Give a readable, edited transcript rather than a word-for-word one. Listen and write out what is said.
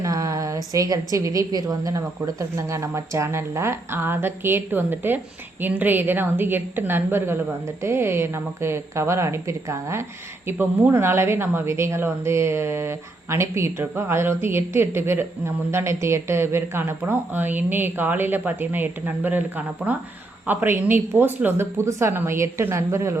நான் சேகரித்து விதைப்பேர் வந்து நம்ம கொடுத்துருந்தோங்க நம்ம சேனலில். அதை கேட்டு வந்துட்டு இன்றைய தினம் வந்து 8 நண்பர்கள் வந்துட்டு நமக்கு கவர் அனுப்பியிருக்காங்க. இப்போ 3 நாளாகவே நம்ம விதைகளை வந்து அனுப்பிக்கிட்டு இருக்கோம். அதில் வந்து 8 8 பேர், முந்தானத்து 8 பேருக்கு அனுப்பினோம். இன்னைக்கு காலையில் பார்த்திங்கன்னா 8 நண்பர்களுக்கு அனுப்பினோம். அப்புறம் இன்னைக்கு போஸ்ட்டில் வந்து புதுசாக நம்ம 8 நண்பர்கள்.